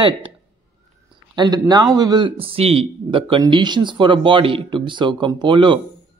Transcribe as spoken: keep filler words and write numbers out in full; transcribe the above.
And now we will see the conditions for a body to be circumpolar.